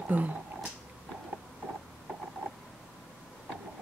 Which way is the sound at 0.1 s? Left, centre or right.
Right.